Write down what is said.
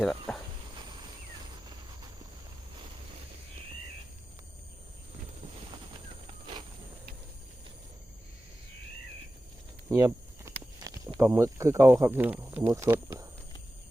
ละ เหยื่อ ปลาหมึกคือเก่าครับพี่น้อง ปลาหมึกสด